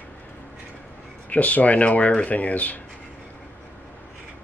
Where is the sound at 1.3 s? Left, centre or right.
Left.